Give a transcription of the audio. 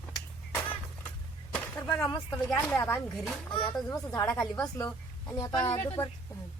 तर बघा, मस्तपैकी आणलोय आता आम्ही घरी आणि आता मस्त झाडाखाली बसलो आणि आता दुपार.